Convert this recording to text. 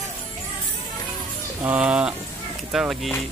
Kita lagi